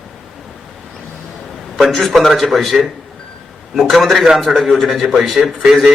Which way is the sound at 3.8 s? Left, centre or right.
Centre.